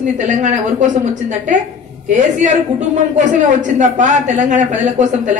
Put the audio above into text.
తెలంగాణ ఎవరి కోసం వచ్చిందంటే కేసీఆర్ కుటుంబం కోసమే వచ్చింది తప్ప తెలంగాణ ప్రజల కోసం.